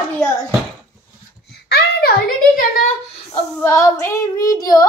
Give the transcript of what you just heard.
Bear. I had already done a video.